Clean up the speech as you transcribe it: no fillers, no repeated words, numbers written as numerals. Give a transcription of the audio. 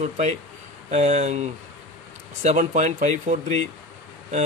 5 7.543.